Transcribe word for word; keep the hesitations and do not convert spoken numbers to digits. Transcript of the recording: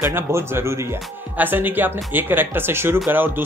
करना बहुत ज़रूरी है। ऐसा नहीं कि आपने एक कैरेक्टर से शुरू करा और दूसरे।